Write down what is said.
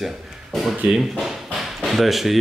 Окей. Дальше.